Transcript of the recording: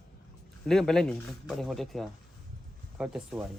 ลืมไปเลยนี่ บ่ได้หดจักเทื่อ เขาจะสวย